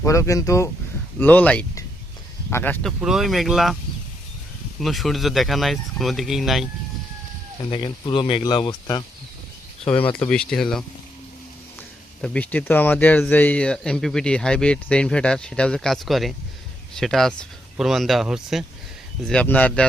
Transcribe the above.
পরেও কিন্তু low light, আকাশটা পুরোই মেঘলা, কোনো সূর্য দেখা নাই, কোনো দিকেই নাই। দেখেন পুরো মেঘলা অবস্থা, সবে মাত্র বৃষ্টি হলো। তো বৃষ্টি তো আমাদের যেই এমপিপিটি হাইব্রিড যে ইনভার্টার সেটাও যে কাজ করে সেটা আজ প্রমাণ দেওয়া হচ্ছে যে আপনার।